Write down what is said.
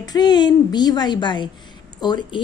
Train, BY bye. और